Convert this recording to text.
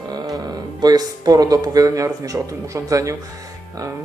bo jest sporo do opowiedzenia również o tym urządzeniu.